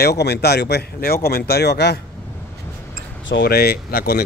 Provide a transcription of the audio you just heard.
Leo comentario, pues, leo comentario acá sobre la conexión.